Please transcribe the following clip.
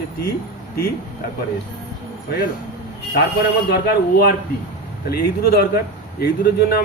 টি টি, তারপর এস, হয়ে গেল। তারপরে আমার দরকার ও আর পি। তাহলে এই দুটো দরকার। এই দুটোর জন্য।